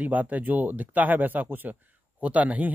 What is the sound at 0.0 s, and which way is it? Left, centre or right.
Speech, right.